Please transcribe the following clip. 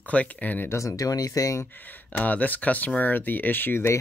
Click and it doesn't do anything. This customer, the issue they